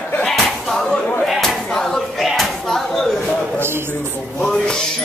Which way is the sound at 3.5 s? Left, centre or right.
Right.